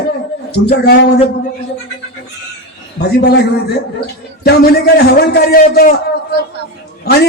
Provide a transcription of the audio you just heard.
तुमच्या गावामध्ये भाजीपाला घेऊन येते. त्या मुलीकडे हवन कार्य होतं आणि.